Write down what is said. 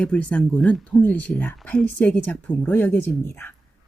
불상군은 통일신라 8세기 작품으로 여겨집니다.